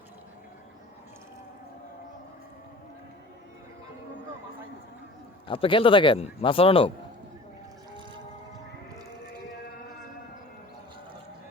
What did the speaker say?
আপনি খেলতে থাকেন, মাছ।